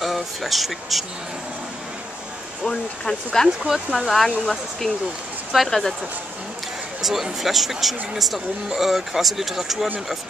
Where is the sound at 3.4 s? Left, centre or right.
Centre.